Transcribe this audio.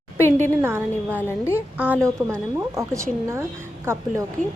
పిండిని నాననివ్వాలండి. ఆలోపు మనము ఒక చిన్న కప్పులోకి